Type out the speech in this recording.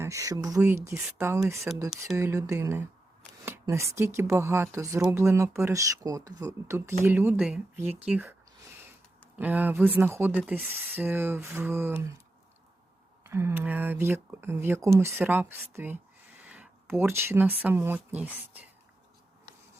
Щоб ви дісталися до цієї людини. Настільки багато зроблено перешкод. Тут є люди, в яких ви знаходитесь в якомусь рабстві, порчена самотність.